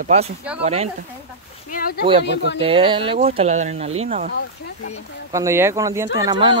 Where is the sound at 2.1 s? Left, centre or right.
Centre.